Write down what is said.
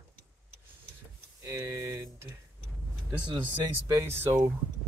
And this is a safe space, so